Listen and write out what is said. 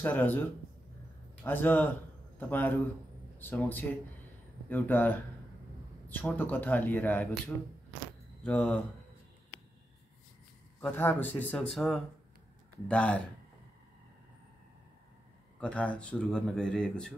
नमस्कार हजुर, आज तपाईहरु समक्ष एउटा छोटो कथा लिएर आएको छु र कथाको शीर्षक छ दार। कथा सुरु गर्न गइरहेको छु।